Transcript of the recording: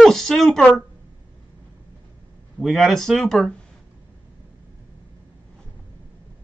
Super! We got a super.